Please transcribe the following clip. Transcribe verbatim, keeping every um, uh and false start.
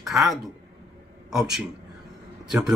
Ao time. Sempre.